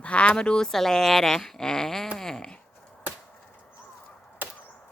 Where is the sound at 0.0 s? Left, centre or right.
Left.